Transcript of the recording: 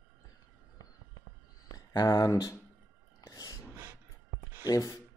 And if